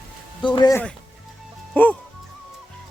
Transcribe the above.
দৌড়ে।